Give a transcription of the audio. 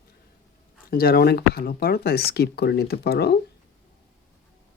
যারা অনেক ভালো পারো তারা স্কিপ করে নিতে পারো।